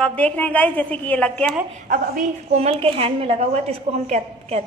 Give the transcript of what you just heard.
आप देख रहे हैं गाइस जैसे कि ये लग गया है। अब अभी कोमल के हैंड में लगा हुआ है तो इसको हम कहते